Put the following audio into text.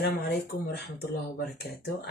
السلام عليكم ورحمة الله وبركاته.